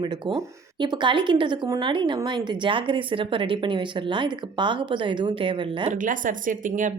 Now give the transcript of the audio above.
எடுக்கும். இப்போ களி கிண்டுறதுக்கு முன்னாடி நம்ம இந்த ஜாகரி சிரப்பை ரெடி பண்ணி வச்சிடலாம். இதுக்கு பாகுபதம் எதுவும் தேவையில்லை. ஒரு கிளாஸ் அரிசி எடுத்தீங்க.